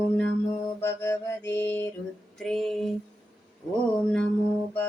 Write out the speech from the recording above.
நமோ பகவதே ருத்ரே. ஓம் நமோ.